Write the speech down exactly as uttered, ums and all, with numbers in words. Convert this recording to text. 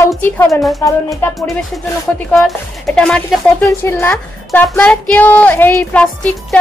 উচিত হবে না, কারণ এটা পরিবেশের জন্য ক্ষতিকর, এটা মাটিতে পচনশীল না। তো আপনারা কেউ এই প্লাস্টিকটা।